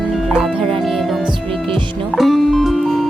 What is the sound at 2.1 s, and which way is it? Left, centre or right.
Music, centre.